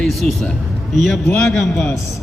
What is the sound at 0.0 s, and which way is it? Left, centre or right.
A man's voice, centre.